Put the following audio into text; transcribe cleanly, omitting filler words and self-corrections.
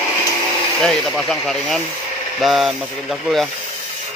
Oke, kita pasang saringan dan masukin gasbol ya.